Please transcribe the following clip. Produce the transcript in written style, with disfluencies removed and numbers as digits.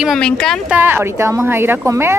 Me encanta. Ahorita vamos a ir a comer.